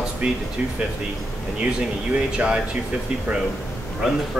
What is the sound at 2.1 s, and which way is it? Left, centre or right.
Speech, centre.